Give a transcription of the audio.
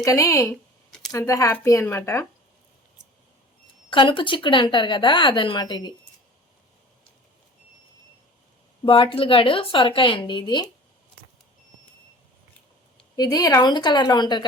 అందుకని అంత హ్యాపీ అనమాట. కనుపు చిక్కుడు అంటారు కదా, అదనమాట ఇది. బాటిల్ గాడు సొరకాయ అండి ఇది. ఇది రౌండ్ కలర్లో ఉంటుంది.